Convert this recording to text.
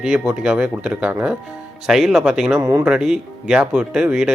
பெரிய போர்ட்டிகோவே கொடுத்துருக்காங்க. சைடில் பார்த்தீங்கன்னா 3 அடி கேப் விட்டு வீடு.